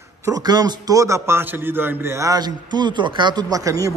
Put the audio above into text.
Trocamos toda a parte ali da embreagem, tudo trocado, tudo bacaninha.